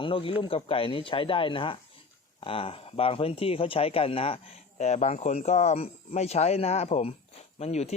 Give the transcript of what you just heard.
นกอีลุ่มกับไก่นี้ใช้ได้นะฮะ บางพื้นที่เขาใช้กันนะฮะแต่บางคนก็ไม่ใช้นะฮะผมมันอยู่ที่